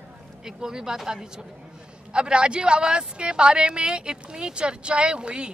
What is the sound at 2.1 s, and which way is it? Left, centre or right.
Speech, right.